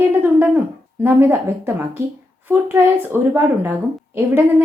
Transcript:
ണ്ടതുണ്ടെന്നും നമിത വ്യക്തമാക്കി. Food trials ഒരുപാടുണ്ടാകും. എവിടെ നിന്ന്